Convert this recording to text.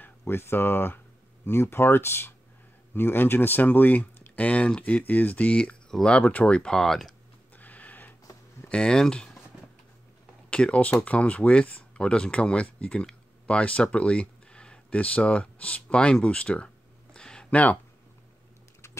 With new parts, new engine assembly, and it is the laboratory pod. And kit also comes with, or doesn't come with, you can buy separately this spine booster. Now,